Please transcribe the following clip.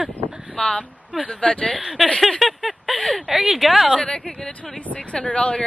Mom, the budget. There you go. She said I could get a $2,600.